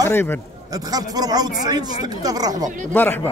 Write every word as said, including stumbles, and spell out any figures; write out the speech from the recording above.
تقريبا. دخلت في أربعة وتسعين شفتك انت في الرحبه. مرحبا.